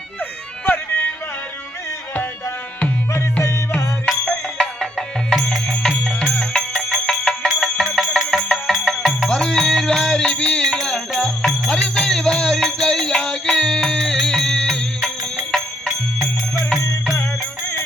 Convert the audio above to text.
வருவீர் வருவீரடா வரிசை வரிசையாக. வருவீர் வரி வீரடா வரிசை வரிசையாக. வருவீர் வருவீரடா.